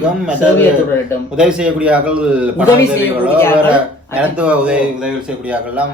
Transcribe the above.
சேவையை தொடரட்டும். உதவி செய்யக்கூடியார்கள், பண உதவி உதவிகளோ வேற மருத்துவ உதவிகள் செய்யக்கூடியார்கள்லாம்.